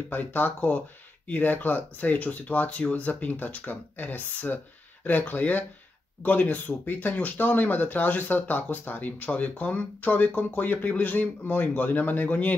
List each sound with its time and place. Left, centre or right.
0.1 s speech: left